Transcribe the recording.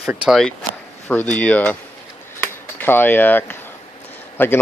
Perfect height for the kayak. I can